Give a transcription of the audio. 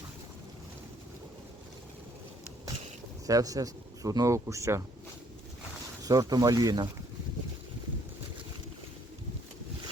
Це все з одного куща. Сорту Мальвіна.